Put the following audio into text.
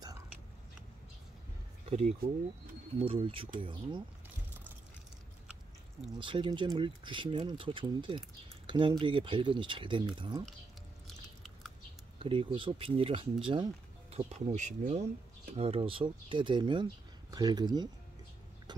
그리고 물을 주고요. 살균제 물 주시면 더 좋은데 그냥도 이게 발근이 잘 됩니다. 그리고서 비닐을 한 장 덮어 놓으시면 알아서 때 되면 발근이.